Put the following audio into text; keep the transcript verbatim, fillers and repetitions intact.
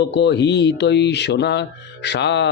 লোকহিতৈষণা। সা।